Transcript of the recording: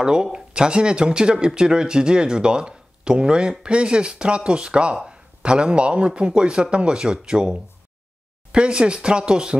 바로 자신의 정치적 입지를 지지해주던 동료인 페이시스트라토스가 다른 마음을 품고 있었던 것이었죠. 페이시스트라토스는